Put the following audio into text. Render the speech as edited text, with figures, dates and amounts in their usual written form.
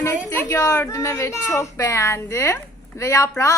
İnternette gördüm, evet, çok beğendim. Ve yaprağı